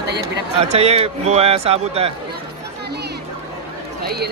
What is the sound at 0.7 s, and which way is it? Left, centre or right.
A man's voice, centre.